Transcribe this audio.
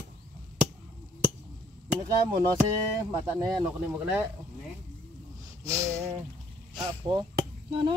Ini ka mo no si bata ne ano kani mo kale. Ne. Ne apo. No.